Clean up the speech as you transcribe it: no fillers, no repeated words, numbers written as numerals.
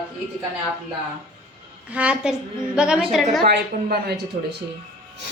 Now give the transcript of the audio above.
येते का नाही आपला. हा, तर बघा मित्रांनो. शंकरपाळे पण बनवायचे थोडेसे.